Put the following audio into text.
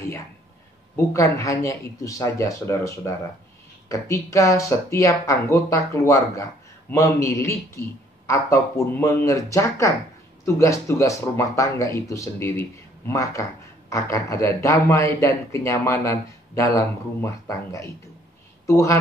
Bukan hanya itu saja, saudara-saudara. Ketika setiap anggota keluarga memiliki ataupun mengerjakan tugas-tugas rumah tangga itu sendiri, maka akan ada damai dan kenyamanan dalam rumah tangga itu. Tuhan.